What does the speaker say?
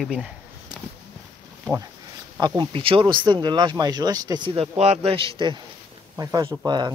E bine. Bun. Acum piciorul stâng îl lași mai jos și te ții de coardă și te mai faci după aia.